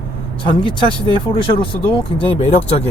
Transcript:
전기차 시대의 포르쉐로서도 굉장히 매력적인.